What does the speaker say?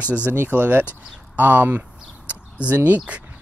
Versus Zenique Levet. Zenique